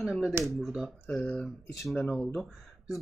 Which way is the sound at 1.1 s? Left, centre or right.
Centre.